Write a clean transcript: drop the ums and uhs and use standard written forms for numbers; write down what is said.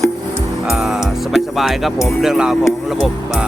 สบายๆครับผมเรื่องราวของระบบ